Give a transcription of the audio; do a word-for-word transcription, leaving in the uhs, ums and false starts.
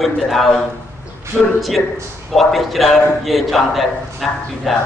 ទៅដោយជនជាតិបរទេសច្រើននិយាយចំតែណាគឺថា។